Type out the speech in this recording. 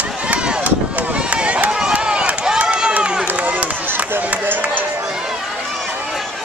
Let me look at that. Is she coming down?